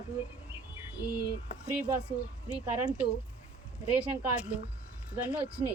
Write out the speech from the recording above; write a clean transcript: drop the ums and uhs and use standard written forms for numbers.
ఈ free bus, free current, ration కార్డులు ఇవన్నీ వచ్చినాయి.